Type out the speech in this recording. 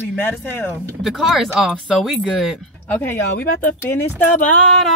Be mad as hell. The car is off, so we good. Okay, y'all, we about to finish the bottle.